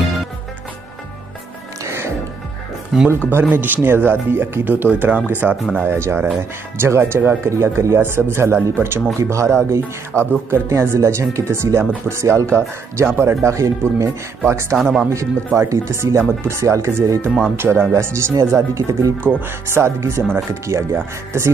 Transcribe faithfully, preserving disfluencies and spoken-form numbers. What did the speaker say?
मुल्क भर में जश्न आज़ादी अकीदत व एहतराम के साथ मनाया जा रहा है। जगह जगह करिया करिया सब्ज़ हलाली परचमों की बहार आ गई। अब रुख करते हैं ज़िला झंग की तहसील अहमदपुर सियाल का, जहां पर अड्डा खेलपुर में पाकिस्तान अवामी खिदमत पार्टी तहसील अहमदपुर सियाल के ज़ेर तमाम चौदह अगस्त जश्न आज़ादी की तकरीब को सादगी से मुनक़िद किया गया। तहसील।